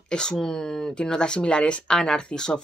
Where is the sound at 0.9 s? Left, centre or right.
Left.